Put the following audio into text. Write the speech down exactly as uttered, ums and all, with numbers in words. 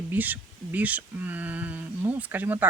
Більш, більш, м, ну, скажімо так,